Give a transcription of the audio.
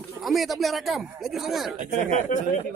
Amir tak boleh rakam. Laju sangat. Sangat.